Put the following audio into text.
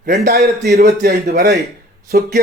2025 வரை சுக்கிர.